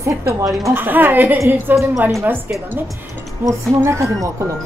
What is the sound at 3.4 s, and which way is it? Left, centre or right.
Speech, right.